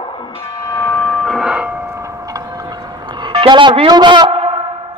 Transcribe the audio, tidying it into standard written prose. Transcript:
Que las viudas.